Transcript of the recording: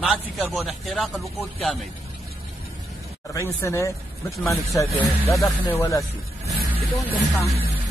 ما عاد في كربون، احتراق الوقود كامل. 40 سنة مثل ما انك شايفه، لا دخنه ولا شيء. بدون دخان.